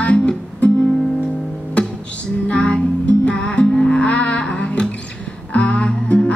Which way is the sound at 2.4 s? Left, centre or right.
Left.